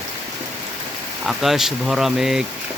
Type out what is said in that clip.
আকাশ ভরা মেঘ।